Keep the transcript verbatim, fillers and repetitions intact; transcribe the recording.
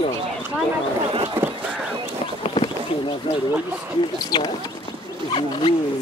Okay, now, Zoe, the way you steer the sled is you lean.